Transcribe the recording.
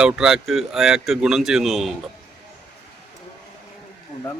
Love track അയാൾക്ക് ഗുണം ചെയ്യുന്നു തോന്നുന്നുണ്ടോ? ഗുണം.